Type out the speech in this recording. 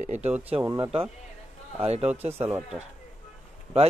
এটা হচ্ছে ওড়নাটা আর এটা হচ্ছে সালোয়ারটা। প্রাইস।